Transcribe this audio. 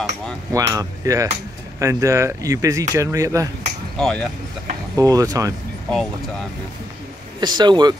Like. Wow, yeah. And you busy generally up there? Oh yeah, definitely. All the time? All the time, yeah. This stonework.